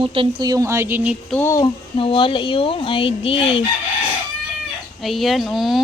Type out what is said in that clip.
Nakalimutan ko yung ID nito. Nawala yung ID. Ayan, oh.